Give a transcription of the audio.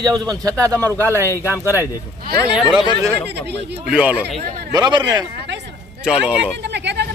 જાઉં છું, પણ છતાં તમારું કાલે અહીં કામ કરાવી દઈશું. બરાબર છે, લ્યો હાલો, બરાબર ને? ચાલો હાલો. તમને કહેતા.